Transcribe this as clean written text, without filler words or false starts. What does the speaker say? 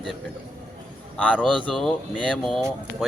చెప్పిండు. ఆ రోజు మేము.